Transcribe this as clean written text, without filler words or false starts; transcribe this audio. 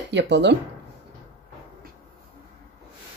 Yapalım.